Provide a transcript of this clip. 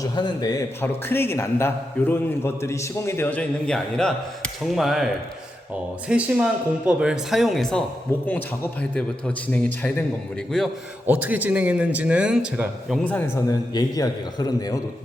하는데 바로 크랙이 난다, 이런 것들이 시공이 되어져 있는 게 아니라 정말 세심한 공법을 사용해서 목공 작업할 때부터 진행이 잘 된 건물이고요. 어떻게 진행했는지는 제가 영상에서는 얘기하기가 그렇네요.